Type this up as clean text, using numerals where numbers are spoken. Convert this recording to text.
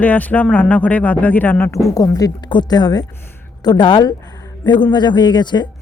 চলে আসলাম রান্নাঘরে, বাদবাকি রান্নাটুকু কমপ্লিট করতে হবে। তো ডাল বেগুন ভাজা হয়ে গেছে।